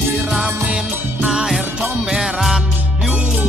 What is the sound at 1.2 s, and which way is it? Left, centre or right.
Music, centre.